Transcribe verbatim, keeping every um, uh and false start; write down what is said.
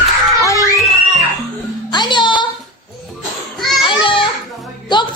Ay. Alo. Alo. Doktor.